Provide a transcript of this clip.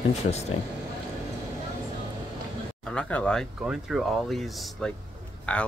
Interesting. I'm not gonna lie, going through all these like